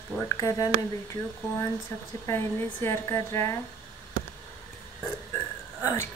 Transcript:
Support कर रहा है मेरे वीडियो, कौन सबसे पहले शेयर कर रहा है और।